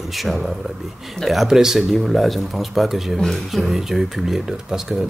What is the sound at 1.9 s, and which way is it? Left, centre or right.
Speech, centre.